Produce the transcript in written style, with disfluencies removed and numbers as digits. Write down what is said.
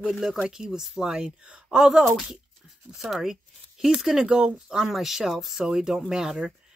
Would look like he was flying. Although, he's going to go on my shelf, so it don't matter.